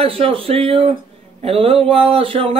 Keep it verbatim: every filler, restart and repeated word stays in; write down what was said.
I shall see you, and a little while I shall